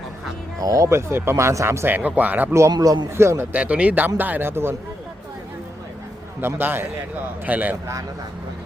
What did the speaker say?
อ๋อเบ็ดเสร็จประมาณ 300,000กว่าๆนะครับ รวมเครื่องเนี่ยแต่ตัวนี้ dump ได้นะครับทุกคน dump ได้ ไทยแลนด์ ล้านแล้วนะ